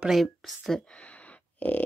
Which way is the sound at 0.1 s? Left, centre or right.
Centre.